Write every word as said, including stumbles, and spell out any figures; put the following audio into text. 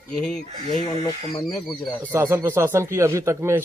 यही यही उन लोग को मन में गुजरा। शासन प्रशासन की अभी तक में।